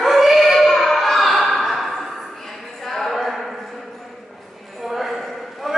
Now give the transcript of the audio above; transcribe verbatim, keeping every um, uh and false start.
His hand was out. Over. Over.